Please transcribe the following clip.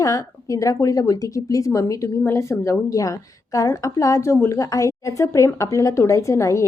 इंद्रा कोळीला बोलते की please mummy, तुम्ही मला समजावून घ्या, कारण आपला जो मुलगा आहे त्याचं प्रेम आपल्याला तोडायचं नाही.